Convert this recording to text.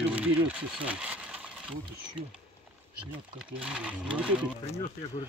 Разберется сам. Вот еще шляпка отломилась. Вот это принес, я говорю.